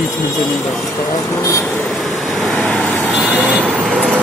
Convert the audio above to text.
बीच में से मैं जा चुका हूँ।